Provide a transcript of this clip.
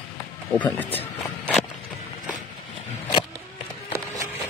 Open it.